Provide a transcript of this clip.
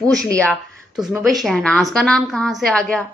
पूछ लिया तो उसमें भाई शहनाज का नाम कहाँ से आ गया?